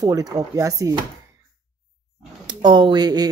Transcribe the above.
Fold it up, you see how